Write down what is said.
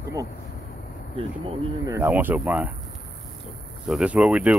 Come on. Here, come on, get in there. I want to show Brian. So this is what we do.